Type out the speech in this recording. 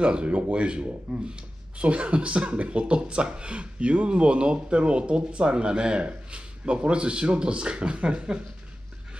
たんですよ、予行演習を。そうしたらね、お父っつぁん、ユンボ乗ってるお父っつぁんがね、まあこの人素人ですから。